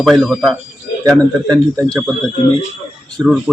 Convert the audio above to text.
Mobile होता. त्यानंतर त्यांनी त्यांच्या पद्धतीने शिरूर.